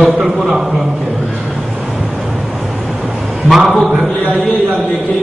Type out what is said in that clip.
Doctor को राम राम कह दीजिए। मां को घर ले आइए या लेके।